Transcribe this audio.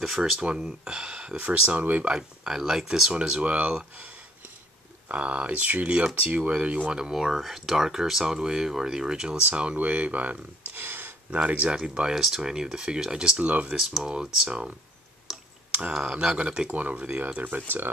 The first one, the first Soundwave, I like this one as well. It's really up to you whether you want a more darker Soundwave or the original Soundwave. I'm not exactly biased to any of the figures. I just love this mold, so I'm not gonna pick one over the other. But